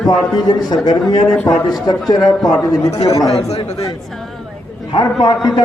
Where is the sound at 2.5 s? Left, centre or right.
Left.